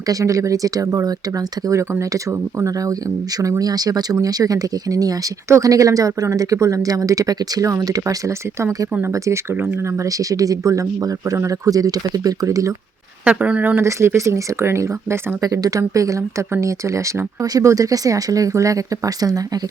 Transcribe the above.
Cash on delivery যেটা বড় একটা ব্রাঞ্চ থাকে ওই রকম না, এটা ওনারা ওই সোনাইমুড়ি আসে বা চৌমুহনী আসে, ওইখান থেকে এখানে নিয়ে আসে। তো ওখানে গেলাম, যাওয়ার পর ওনাদেরকে বললাম যে আমার দুইটা প্যাকেট ছিল, আমার দুটো পার্সেল আছে। তো আমাকে ফোন নাম্বার জিজ্ঞেস করলো, ওনার নাম্বারের শেষে ডিজিট বললাম, বলার পরে ওনারা খুঁজে দুইটা প্যাকেট বের করে দিল। তারপর ওনারা ওনাদের স্লিপে সিগনেচার করে নিল। ব্যাস, আমার প্যাকেট দুটো আমি পেয়ে গেলাম। তারপর নিয়ে চলে আসলাম। প্রবাসী বউদের কাছে আসলে এগুলো এক একটা পার্সেল না, এক।